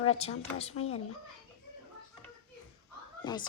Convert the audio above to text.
Burası çanta açma yeri mi? Neyse.